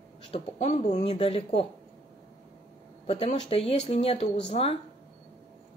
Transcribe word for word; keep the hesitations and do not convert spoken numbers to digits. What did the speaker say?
Чтобы он был недалеко. Потому что если нет узла,